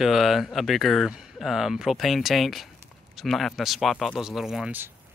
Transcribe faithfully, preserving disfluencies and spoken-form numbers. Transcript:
To a, a bigger um, propane tank, so I'm not having to swap out those little ones.